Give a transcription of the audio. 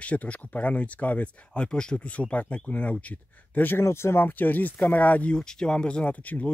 Ještě trošku paranoická věc, ale proč to tu svou partnerku nenaučit? To je všechno, co jsem vám chtěl říct, kamarádi, určitě vám brzo natočím dlouhý.